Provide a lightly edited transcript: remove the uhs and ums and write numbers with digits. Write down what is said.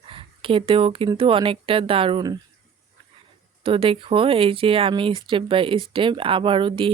খেতেও কিন্তু অনেকটা দারুণ। তো দেখো, এই যে আমি step by step আবারও দিয়ে।